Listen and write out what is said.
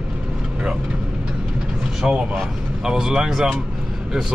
Ja, schauen wir mal. Aber so langsam ist